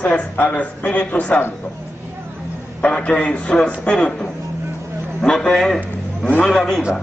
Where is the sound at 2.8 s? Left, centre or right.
Centre.